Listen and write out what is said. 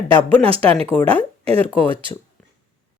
డబ్బు నష్టాన్ని కూడా ఎదుర్కోవచ్చు.